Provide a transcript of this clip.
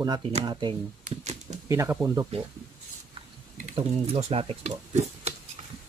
Natin yung ating pinakapundo po, itong loose latex po.